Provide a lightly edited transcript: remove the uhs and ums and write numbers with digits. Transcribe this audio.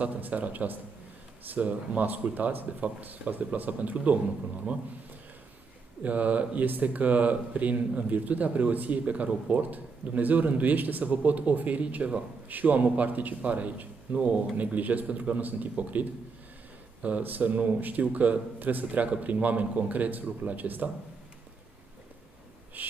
În seara aceasta să mă ascultați, de fapt v-ați deplasat pentru Domnul până la urmă, este că în virtutea preoției pe care o port, Dumnezeu rânduiește să vă pot oferi ceva. Și eu am o participare aici. Nu o neglijez pentru că nu sunt ipocrit, să nu știu că trebuie să treacă prin oameni concreți lucrul acesta.